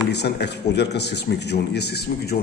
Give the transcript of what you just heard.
Condition exposure का seismic zone, ये seismic zone.